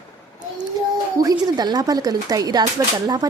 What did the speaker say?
ఊహించిన ధనలాభాలు కలుగుతాయి. ఈ రాశి వారి ధనలాభాన్ని